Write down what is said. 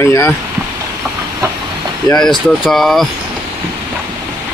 यहाँ यस्तो छ।